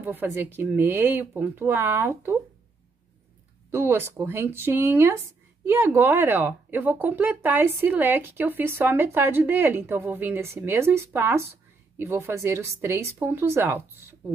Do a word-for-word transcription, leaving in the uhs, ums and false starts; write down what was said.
Vou fazer aqui meio ponto alto, duas correntinhas, e agora, ó, eu vou completar esse leque que eu fiz só a metade dele. Então, vou vir nesse mesmo espaço e vou fazer os três pontos altos.